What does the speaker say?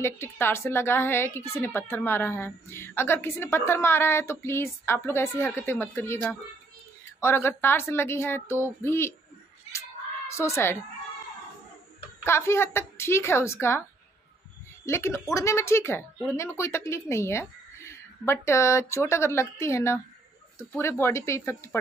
Electric तार से लगा है कि किसी ने पत्थर मारा है। अगर किसी ने पत्थर मारा है तो प्लीज़ आप लोग ऐसी हरकतें मत करिएगा, और अगर तार से लगी है तो भी सो सैड। काफ़ी हद तक ठीक है उसका, लेकिन उड़ने में ठीक है, उड़ने में कोई तकलीफ़ नहीं है, बट चोट अगर लगती है ना तो पूरे बॉडी पे इफेक्ट पड़ता।